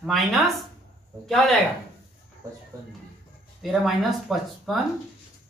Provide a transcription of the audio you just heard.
Minus क्या हो जाएगा? 55। 13 माइनस 55।